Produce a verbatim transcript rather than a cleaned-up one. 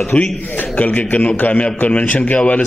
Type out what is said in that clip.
हुई। कल के कामयाब कन्वेंशन के हवाले।